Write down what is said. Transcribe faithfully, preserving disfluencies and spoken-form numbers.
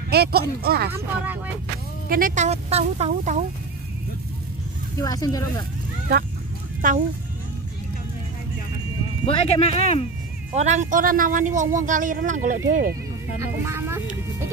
Eh kok oh, asu. Kene tahu tahu tahu tahu. Iwak asin jeruk enggak? Enggak. Tahu. Mbok kayak maem. Orang orang nawani wong-wong kali renang golek dhewe. Aku mama.